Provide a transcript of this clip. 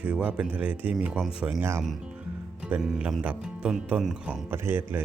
ถือว่าเป็นทะเลที่มีความสวยงาม เป็นลำดับต้นๆของประเทศเลย